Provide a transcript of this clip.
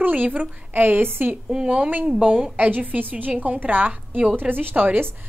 Livro é esse Um Homem Bom é Difícil de Encontrar e Outras Histórias,